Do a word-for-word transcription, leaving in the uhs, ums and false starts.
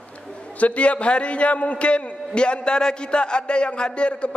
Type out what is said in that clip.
Setiap harinya mungkin di antara kita ada yang hadir kepada